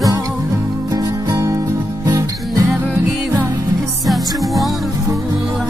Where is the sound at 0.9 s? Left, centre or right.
Right.